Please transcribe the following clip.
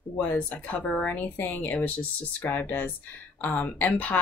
was a cover or anything. It was just described as Empie.